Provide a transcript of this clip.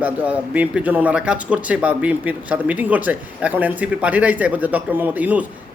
বিএনপির জন্য ওনারা কাজ করছে বা বিএনপির সাথে মিটিং করছে। এখন এনসিপির পার্টিরাই চাইবে যে ডক্টর মোহাম্মদ ইউনূস।